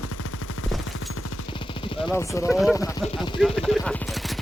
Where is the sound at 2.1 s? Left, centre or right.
Centre.